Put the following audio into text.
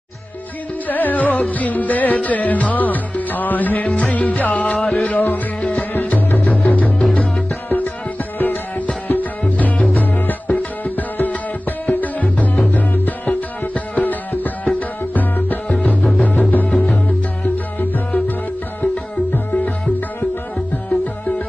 گندے او گندے ڈیہاں آہیں مئی یار روگیں۔